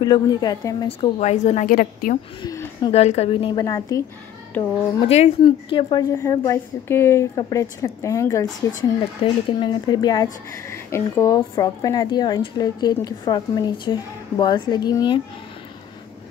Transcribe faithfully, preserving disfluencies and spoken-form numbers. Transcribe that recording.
लोग मुझे कहते हैं मैं इसको बॉयज़ बना के रखती हूँ, गर्ल कभी नहीं बनाती। तो मुझे इसके ऊपर जो है बॉयज़ के कपड़े अच्छे लगते हैं, गर्ल्स के अच्छे नहीं लगते हैं। लेकिन मैंने फिर भी आज इनको फ़्रॉक पहना दी है ऑरेंज कलर के। इनकी फ़्रॉक में नीचे बॉल्स लगी हुई हैं।